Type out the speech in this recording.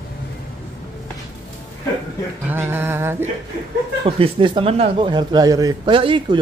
Ah, pebisnis temenan kok hair dryer iki. Kayak iku.